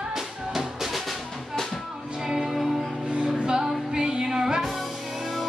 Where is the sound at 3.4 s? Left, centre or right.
Right.